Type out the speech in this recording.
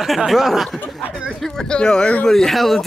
Bro. Yo, everybody hella.